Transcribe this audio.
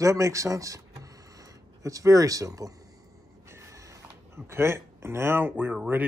Does that make sense? It's very simple. Okay, now we're ready.